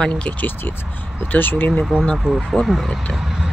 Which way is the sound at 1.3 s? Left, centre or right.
Left.